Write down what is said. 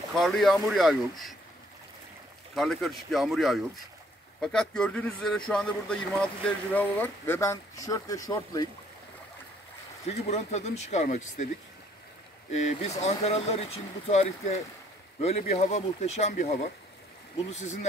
Karlı yağmur yağıyormuş. Karlı karışık yağmur yağıyormuş. Fakat gördüğünüz üzere şu anda burada 26 derece bir hava var ve ben tişört ve şortlayım. Çünkü buranın tadını çıkarmak istedik. Biz Ankaralılar için bu tarihte böyle bir hava muhteşem bir hava. Bunu sizinle